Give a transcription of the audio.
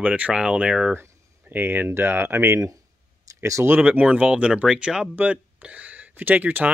Bit of trial and error, and I mean, it's a little bit more involved than a brake job, but if you take your time.